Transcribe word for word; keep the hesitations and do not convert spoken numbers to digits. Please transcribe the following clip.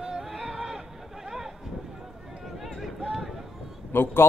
Mokal.